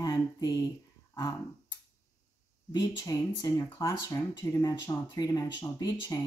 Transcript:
And the bead chains in your classroom, two-dimensional and three-dimensional bead chains.